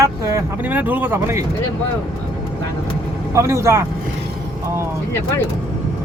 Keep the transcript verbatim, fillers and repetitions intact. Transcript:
ইয়াত এ, আপুনি মানে ঢোল বজাব নেকি? কেলে মই গান আপুনি ওজা? অঁ। চিনি নাপায়।